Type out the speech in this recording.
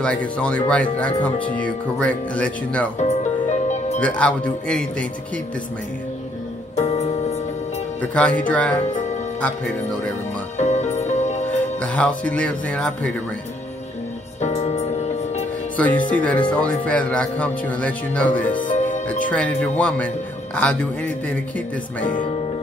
Like it's only right that I come to you correct and let you know that I would do anything to keep this man. The car he drives, I pay the note every month. The house he lives in, I pay the rent. So you see that it's only fair that I come to you and let you know this. A Tranny the woman, I'll do anything to keep this man.